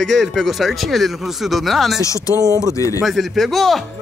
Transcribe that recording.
Ele pegou certinho, ele não conseguiu dominar, né? Você chutou no ombro dele. Mas ele pegou.